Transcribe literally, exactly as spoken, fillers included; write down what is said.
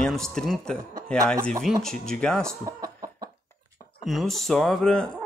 Menos trinta reais e vinte de gasto, nos sobra.